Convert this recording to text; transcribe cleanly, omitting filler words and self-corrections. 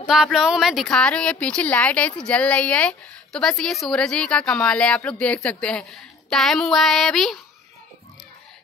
तो आप लोगों को मैं दिखा रही हूँ, ये पीछे लाइट ऐसी जल रही है, तो बस ये सूरज ही का कमाल है, आप लोग देख सकते हैं। टाइम हुआ है अभी।